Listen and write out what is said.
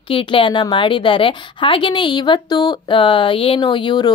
ಕೀಟ್ಲೆಯನ್ನ ಮಾಡಿದ್ದಾರೆ. ಹಾಗೆಯೇ ಇವತ್ತು ಏನು ಇವರು.